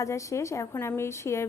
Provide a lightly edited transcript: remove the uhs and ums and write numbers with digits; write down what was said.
ভাজা শেষ। এখন আমি শিরার।